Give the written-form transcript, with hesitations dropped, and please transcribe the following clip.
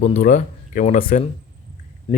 বন্ধুরা, কেমন আছেন?